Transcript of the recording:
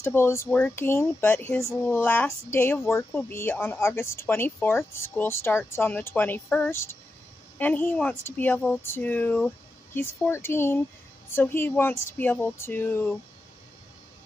Is working, but his last day of work will be on August 24th. School starts on the 21st, and he wants to be able to, he's 14, so he wants to be able to